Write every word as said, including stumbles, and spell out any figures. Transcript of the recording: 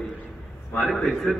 मारे कैसे।